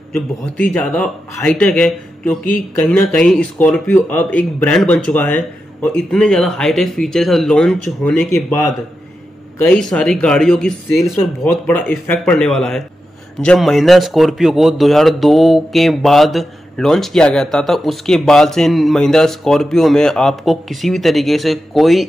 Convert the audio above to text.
जो बहुत ही ज़्यादा हाईटेक है, क्योंकि कहीं ना कहीं स्कॉर्पियो अब एक ब्रांड बन चुका है और इतने ज़्यादा hi tech features launch होने के बाद कई सारी गाड़ियों की सेल्स पर बहुत बड़ा इफेक्ट पड़ने वाला है। जब महिंद्रा स्कॉर्पियो को 2002 के बाद लॉन्च किया गया था, तो उसके बाद से महिंद्रा स्कॉर्पियो में आपको किसी भी तरीके से कोई